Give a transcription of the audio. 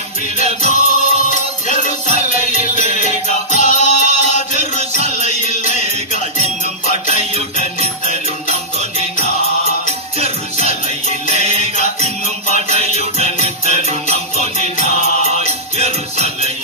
ജെറുസലേമിലേക ഇന്നും പടയുടൻ തരുണം തോന്നിനാ. ജെറുസലേമിലേക ഇന്നും പടയുടൻ തരുണം തോന്നിനാ. ജെറുസലേം.